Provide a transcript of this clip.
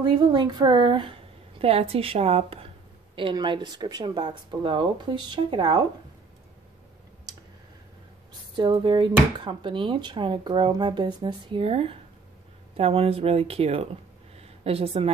Leave a link for the Etsy shop in my description box below. Please check it out. Still a very new company, trying to grow my business here. That one is really cute. It's just a